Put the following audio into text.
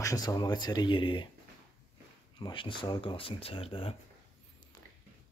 Maşın salmağa içəri yeri. Maşını sal qalsın içəridə.